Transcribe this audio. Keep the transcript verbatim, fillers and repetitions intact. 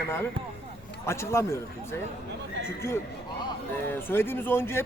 Abi açıklamıyorum kimseye. Çünkü e, söylediğimiz oyuncu hep